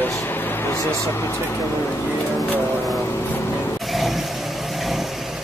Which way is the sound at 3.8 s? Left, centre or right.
Centre.